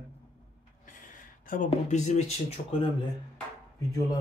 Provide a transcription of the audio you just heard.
Tabii bu bizim için çok önemli. Videolar.